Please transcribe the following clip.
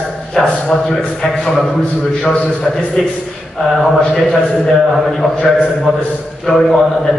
Just what you expect from a pullthrough. It shows you statistics, how much data is in there, how many objects, and what is going on on that.